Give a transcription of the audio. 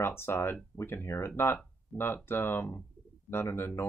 Outside, we can hear it. Not an annoying.